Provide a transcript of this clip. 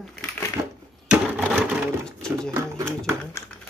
और भी चीज़ें हैं। ये जो है।